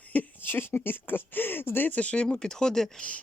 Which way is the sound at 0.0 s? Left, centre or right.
Centre.